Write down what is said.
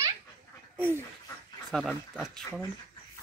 Sara.